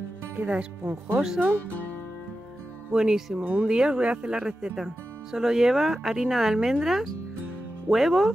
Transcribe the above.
Queda esponjoso. Buenísimo. Un día os voy a hacer la receta. Solo lleva harina de almendras, huevo.